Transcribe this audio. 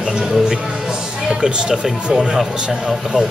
London Brewery. A good stuffing, 4.5% alcohol.